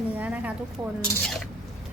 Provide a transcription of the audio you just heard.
เนื้อนะคะทุกคน